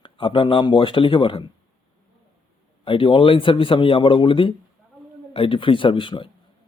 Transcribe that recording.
আপনার নাম, বয়সটা লিখে পাঠান। এটি অনলাইন সার্ভিস, আমি আবারও বলে দিই, এটি ফ্রি সার্ভিস নয়।